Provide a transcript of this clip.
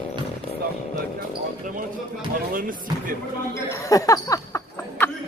İstanbul'dayken antrenman çıktım, analarını siktim.